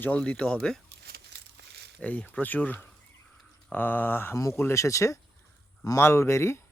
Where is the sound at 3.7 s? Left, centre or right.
Left.